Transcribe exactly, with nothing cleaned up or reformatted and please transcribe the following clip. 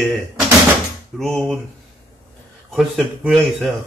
이런 걸쇠 모양이 있어요.